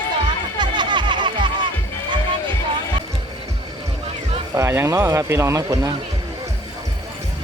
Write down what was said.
ปลาอย่างน้อยครับพี่น้องนักผลนะ